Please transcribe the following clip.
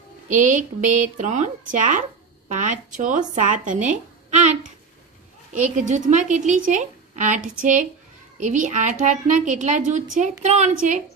1, 2, 3, 4, 5, 6, 7 અને 8. એક જૂથમાં કેટલી છે? 8 છે. એવી 8 8ના કેટલા જૂથ છે? 3 છે.